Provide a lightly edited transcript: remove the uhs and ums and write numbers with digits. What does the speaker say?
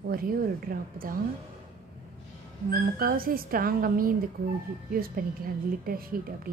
ஒரே ஒரு ட்ராப் தான். நம்ம முக்கால்வாசி ஸ்ட்ராங் கம்மி இதுக்கு யூஸ் பண்ணிக்கலாம் கிளிட்டர் ஷீட். அப்படி.